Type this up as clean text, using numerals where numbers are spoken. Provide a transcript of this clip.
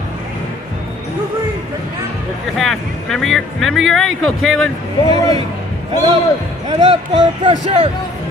Work your half. Remember your ankle, Kaylin. Forward, head up, head up, forward pressure.